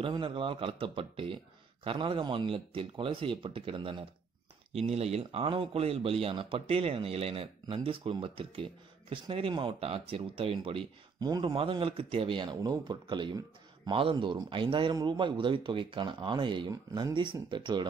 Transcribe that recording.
உறவினர்களால் கடத்தப்பட்டு கர்நாடக மாநிலத்தில் கொலை செய்யப்பட்டு கிடந்தனர். இந்நிலையில் ஆணவ கொலையில் பலியான பட்டியலின இளைஞர் நந்தீஷ் குடும்பத்திற்கு கிருஷ்ணகிரி மாவட்ட ஆட்சியர் உத்தரவின்படி 3 மாதங்களுக்கு தேவையான உணவுப் பொருட்களையும் மாதந்தோறும் 5000 ரூபாய் உதவித்தொகைக்கான ஆணையையும் நந்தீஷின் பெற்றோரிடம்.